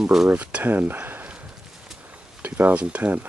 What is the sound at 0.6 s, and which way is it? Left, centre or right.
Speech, right.